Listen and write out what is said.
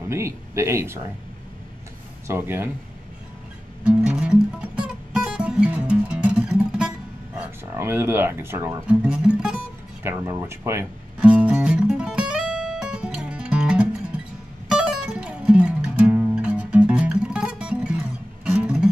The E, the A, sorry. So again. All right, sorry. I can start over. Gotta remember what you play.